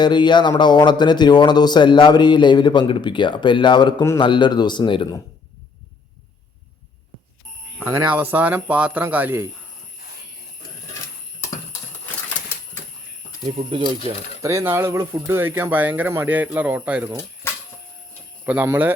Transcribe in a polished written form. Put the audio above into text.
ചെയ്യുക. നമ്മുടെ ഓണത്തിന് തിരുവോണ ദിവസം എല്ലാവരും ഈ ലൈവിൽ പങ്കെടുപ്പിക്കുക. അപ്പോൾ എല്ലാവർക്കും നല്ലൊരു ദിവസം നേരുന്നു. അങ്ങനെ അവസാനം പാത്രം കാലിയായി. നീ ഫുഡ് ചോദിക്കുകയാണ്. ഇത്രയും നാൾ ഇവള് ഫുഡ് കഴിക്കാൻ ഭയങ്കര മടിയായിട്ടുള്ള റോട്ടായിരുന്നു. അപ്പോൾ നമ്മൾ